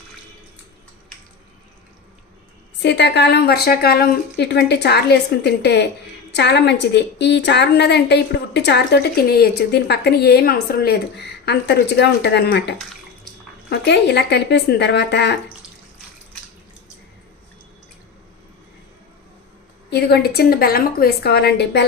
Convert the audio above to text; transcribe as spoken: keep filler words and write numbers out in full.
శీతాకాలం, వర్షాకాలం ఇటువంటి చారులు వేసుకుని తింటే చాలా మంచిది. ఈ చారు ఉన్నదంటే ఇప్పుడు ఉట్టి చారుతోటి తినేయచ్చు, దీని పక్కన ఏం అవసరం లేదు, అంత రుచిగా ఉంటుంది అనమాట. ఓకే, ఇలా కలిపేసిన తర్వాత ఇదిగోండి చిన్న బెల్లం ముక్క వేసుకోవాలండి. బెల్లం.